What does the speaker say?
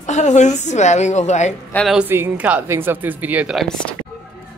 I was spamming away. And also you can cut things off this video that I'm still.